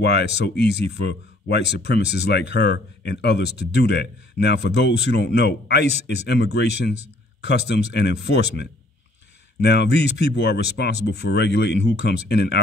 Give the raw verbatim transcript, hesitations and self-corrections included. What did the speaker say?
Why it's so easy for white supremacists like her and others to do that. Now, for those who don't know, ICE is Immigration, Customs, and Enforcement. Now, these people are responsible for regulating who comes in and out.